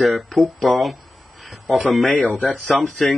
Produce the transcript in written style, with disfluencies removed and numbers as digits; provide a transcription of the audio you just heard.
The pupa of a male. That's something.